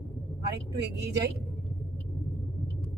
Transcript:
আর একটু এগিয়ে যাই।